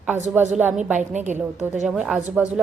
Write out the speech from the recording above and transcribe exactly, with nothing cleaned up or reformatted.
आजूबाजूला आम्ही बाईकने गेलो होतो, त्याच्यामुळे आजूबाजूला.